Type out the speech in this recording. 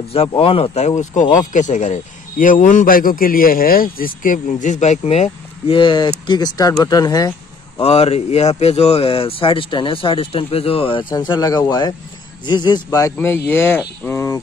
जब ऑन होता है उसको ऑफ कैसे करें। ये उन बाइकों के लिए है जिस बाइक में ये kick start button है और यहाँ पे जो साइड स्टैंड है, साइड स्टैंड पे जो सेंसर लगा हुआ है, जिस जिस बाइक में ये।